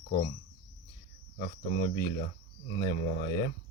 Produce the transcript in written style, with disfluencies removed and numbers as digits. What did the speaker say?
Com. Автомобіля немає.